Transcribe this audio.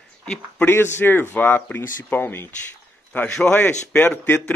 E preservar principalmente. Tá joia? Espero ter